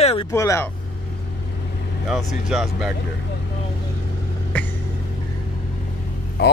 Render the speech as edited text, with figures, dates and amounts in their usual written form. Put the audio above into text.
Pull out. Y'all see Josh back there.